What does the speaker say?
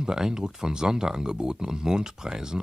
Beeindruckt von Sonderangeboten und Mondpreisen.